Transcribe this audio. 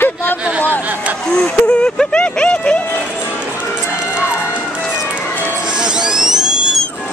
I love the look.